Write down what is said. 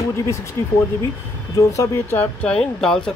2 GB, 64 GB, जो सा भी चाहें डाल सकते।